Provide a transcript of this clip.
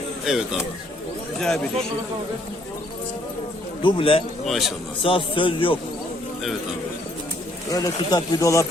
Evet abi. Güzel bir dişi. Duble. Maşallah. Saz söz yok. Evet abi. Öyle tutak bir dolap.